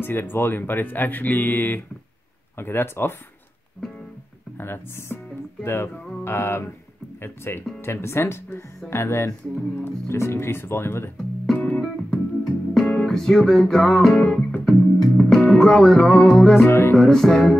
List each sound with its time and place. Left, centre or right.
0.0 s speech: left
4.6 s speech: left
11.5 s music: centre
12.7 s music: centre
16.6 s speech: left
16.9 s music: centre